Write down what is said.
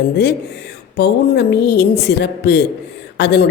பௌர்ணமியின் சிறப்பு, அதனுடைய.